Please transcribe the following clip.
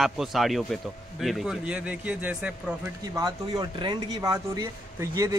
आपको साड़ियों पे। तो ये देखिए, बिल्कुल, ये देखिए जैसे प्रॉफिट की बात हुई और ट्रेंड की बात हो रही है तो ये।